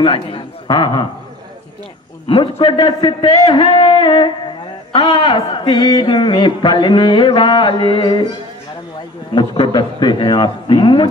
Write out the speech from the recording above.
जी। हाँ हाँ। मुझको डसते हैं आस्तीन में पलने वाले। मुझको डसते हैं आस्तीन।